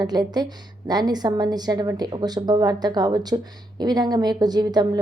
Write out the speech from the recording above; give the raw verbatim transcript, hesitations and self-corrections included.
అట్లయితే దానికి సంబంధించినటువంటి ఒక శుభవార్త కావచ్చు. ఈ విధంగా మీ యొక్క జీవితంలో.